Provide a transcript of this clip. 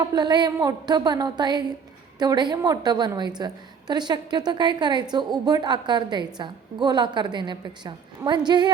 आपल्याला हे मोठं बनवता येईल तेवढे हे मोठं बनवायचं. तर शक्यतो काय करायचं, उभट आकार द्यायचा गोल आकार देण्यापेक्षा, म्हणजे हे.